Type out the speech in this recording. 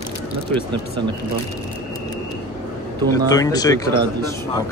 No tu jest napisane chyba. Tuna, Tuńczyk. Radish.